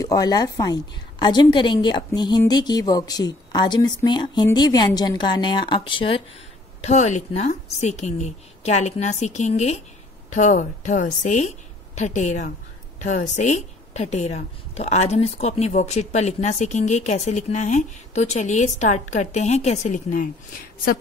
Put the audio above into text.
All are fine. आज हम करेंगे अपनी हिंदी की वर्कशीट। आज हम इसमें हिंदी व्यंजन का नया अक्षर ठ लिखना सीखेंगे। क्या लिखना सीखेंगे? ठ। ठ से ठटेरा, ठ से ठटेरा। तो आज हम इसको अपनी वर्कशीट पर लिखना सीखेंगे। कैसे लिखना है तो चलिए स्टार्ट करते हैं। कैसे लिखना है।